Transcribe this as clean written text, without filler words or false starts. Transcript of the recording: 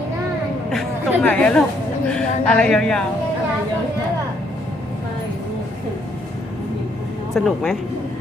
ตรงไหนอะลูก อะไรยาว ๆ สนุกไหม?